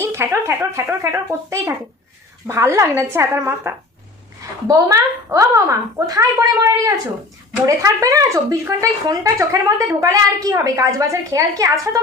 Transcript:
খ্যাটর খ্যাটর খ্যাটর খ্যাটর করতেই থাকে, ভাল লাগে না ছ্যাতার মাথা। বৌমা, ও বৌমা, কোথায় পড়ে মরে আছো? মরে থাকবে না, 24 ঘন্টায় ফোনটা চোখের মধ্যে ঢোকালে আর কি হবে? কাজ বাজের খেয়াল কি আছে?